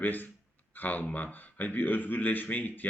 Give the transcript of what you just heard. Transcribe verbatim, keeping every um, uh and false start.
Serbest kalma, hani bir özgürleşmeye ihtiyaç.